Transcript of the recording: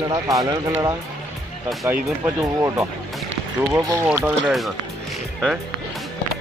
കാലനക്കല്ലടാ, കയ്യിൽ നിന്ന് ഇപ്പൊ ട്യൂബ് പോട്ടോ, ട്യൂബ് ഇപ്പൊ പോട്ടോ നിന്റെ കയ്യിൽ നിന്ന്. ഏ?